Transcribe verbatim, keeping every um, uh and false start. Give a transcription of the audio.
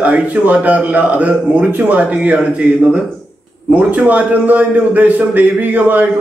അഴിച്ചു മാറ്റാറില്ല, അത് മുറിച്ചു മാറ്റുകയാണ് ചെയ്യുന്നത്. മുറിച്ചു മാറ്റുന്നതിന്റെ ഉദ്ദേശം ദൈവികമായിട്ടുള്ള